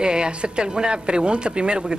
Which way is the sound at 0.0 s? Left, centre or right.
Right.